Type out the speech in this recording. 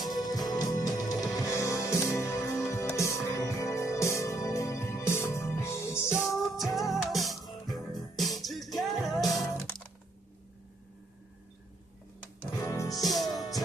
It's so tough to get up. So.